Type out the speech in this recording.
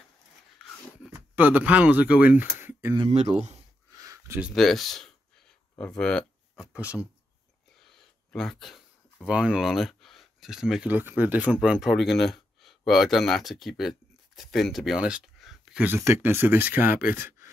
But the panels that go in the middle, which is this, I've put some black vinyl on it just to make it look a bit different, but I'm probably gonna, well, I've done that to keep it thin, to be honest, because the thickness of this carpet.